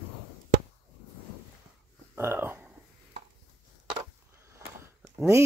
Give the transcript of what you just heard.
Oh. Neat.